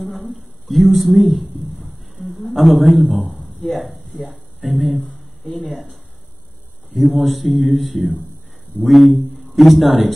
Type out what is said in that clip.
Use me. I'm available. Yeah. Yeah. Amen. Amen. He wants to use you. He's not